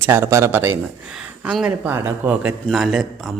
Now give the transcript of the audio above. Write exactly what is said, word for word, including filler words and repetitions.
ചാർപ്പാറ പറയുന്നത്. അങ്ങനെ പടക്കമൊക്കെ നല്ല.